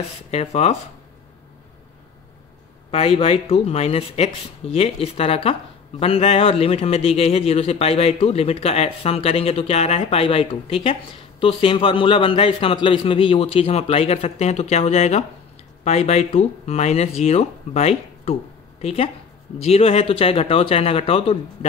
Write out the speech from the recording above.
F of pi by 2 minus x, ये इस तरह का बन रहा है और लिमिट हमें दी गई है 0 से pi by 2। Limit का सम करेंगे तो क्या आ रहा है, pi by 2, ठीक है। तो सेम फार्मूला बन रहा है, इसका मतलब इसमें भी ये वो चीज़ हम अप्लाई कर सकते हैं। तो क्या हो जाएगा, pi by 2 minus 0 by 2, ठीक है। 0 है तो चाहे घटाओ चाहे ना घटाओ, तो।